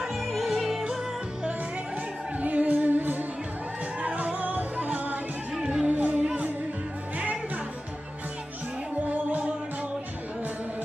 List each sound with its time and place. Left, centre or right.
0.0 s yodeling: centre
2.4 s music: right
4.0 s music: right
5.6 s music: centre
5.9 s music: right
9.0 s music: right